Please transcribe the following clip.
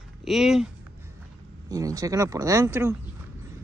Y miren, chéquenla por dentro.